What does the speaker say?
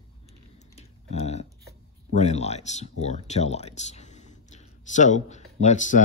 Running lights or tail lights. So let's